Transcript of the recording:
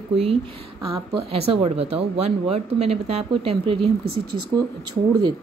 कोई आप ऐसा वर्ड बताओ, वन वर्ड। तो मैंने बताया आपको टेम्परेरी हम किसी चीज़ को छोड़ देते।